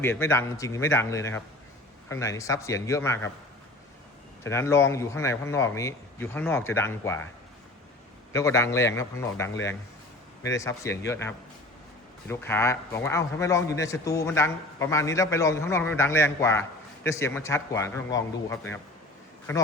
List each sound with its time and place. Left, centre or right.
0.0 s a man's voice: centre
4.4 s a man's voice: centre
8.3 s a man's voice: centre